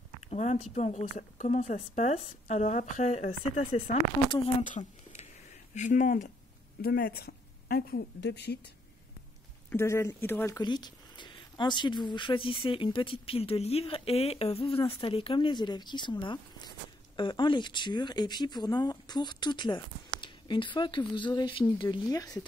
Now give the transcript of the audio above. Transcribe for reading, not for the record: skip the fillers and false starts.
Voilà un petit peu en gros comment ça se passe. Alors après, c'est assez simple. Quand on rentre, je vous demande de mettre un coup de pchit, de gel hydroalcoolique. Ensuite, vous vous choisissez une petite pile de livres et vous vous installez comme les élèves qui sont là, en lecture, et puis pour toute l'heure. Une fois que vous aurez fini de lire, c'est